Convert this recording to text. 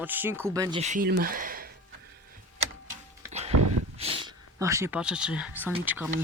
Odcinku będzie film. Właśnie patrzę, czy samiczka mi.